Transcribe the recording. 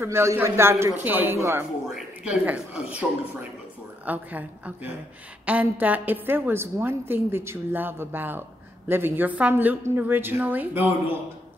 Familiar with Dr. King? Or for it. It gave a stronger framework for it. Okay. Yeah. And if there was one thing that you love about living, you're from Luton originally? Yeah. No, I'm not.